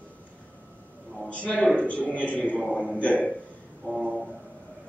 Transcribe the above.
시나리오를 좀 제공해 주는 경우가 많은데.